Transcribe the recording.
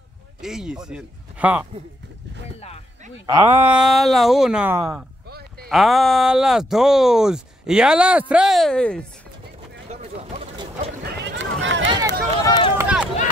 Sí, es cierto. Ja. A la una, a las dos y a las tres.